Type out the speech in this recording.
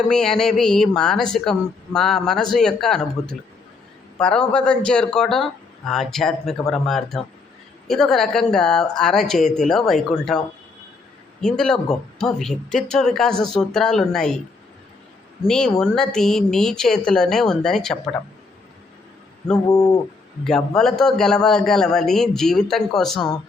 అనేవి మానసికం, మా మనసు యొక్క అనుభూతులు. పరమపదం చేరుకోవడం ఆధ్యాత్మిక పరమార్థం. ఇదొక రకంగా అరచేతిలో వైకుంఠం. ఇందులో గొప్ప వ్యక్తిత్వ వికాస సూత్రాలు ఉన్నాయి. నీ ఉన్నతి నీ చేతిలోనే ఉందని చెప్పడం. నువ్వు గవ్వలతో గెలవగలవని జీవితం కోసం.